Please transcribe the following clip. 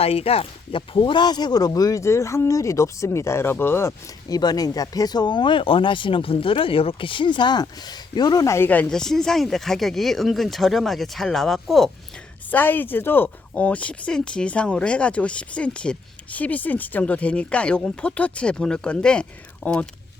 아이가 이제 보라색으로 물들 확률이 높습니다, 여러분. 이번에 이제 배송을 원하시는 분들은 이렇게 신상, 요런 아이가 이제 신상인데 가격이 은근 저렴하게 잘 나왔고, 사이즈도 10cm 이상으로 해가지고 10cm, 12cm 정도 되니까 요건 포터치에 보낼 건데,